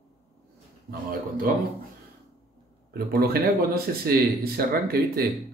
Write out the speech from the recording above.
Vamos a ver cuánto vamos. Pero por lo general cuando hace ese arranque, ¿viste?